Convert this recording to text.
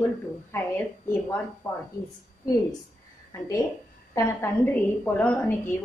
To hire a work for his fields. అంటే తన తండ్రి పొలానికి.